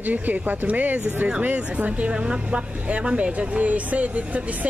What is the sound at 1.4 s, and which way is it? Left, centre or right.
Speech, right.